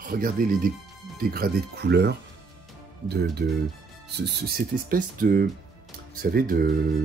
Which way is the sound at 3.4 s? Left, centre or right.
Right.